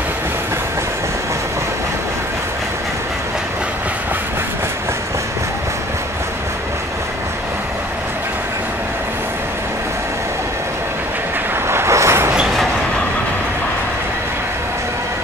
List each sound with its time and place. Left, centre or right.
11.7 s vehicle: right